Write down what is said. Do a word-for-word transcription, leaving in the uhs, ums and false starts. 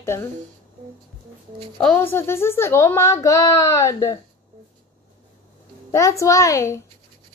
Item. Oh, so this is like, oh my god. That's why.